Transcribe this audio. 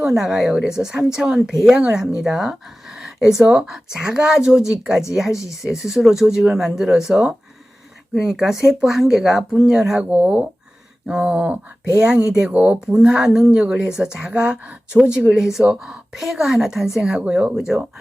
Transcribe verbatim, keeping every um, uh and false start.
키워나가요. 그래서 삼 차원 배양을 합니다. 그래서 자가 조직까지 할 수 있어요. 스스로 조직을 만들어서 그러니까 세포 한 개가 분열하고 어, 배양이 되고 분화 능력을 해서 자가 조직을 해서 폐가 하나 탄생하고요. 그죠?